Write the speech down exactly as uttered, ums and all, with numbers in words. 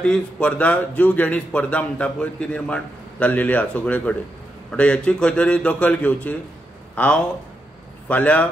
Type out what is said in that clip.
ती स्पर्धा जीवघेणी स्पर्धा म्हणटा पळय ती निर्माण जाल्लेली आहा सगळे कडेन. म्हणटा हेची खंय तरी दखल घेवची. हांव फाल्यां.